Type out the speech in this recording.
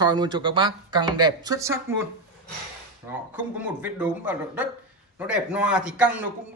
Soi luôn cho các bác, căng đẹp xuất sắc luôn. Đó, không có một vết đốm và đất nó đẹp loa thì căng nó cũng.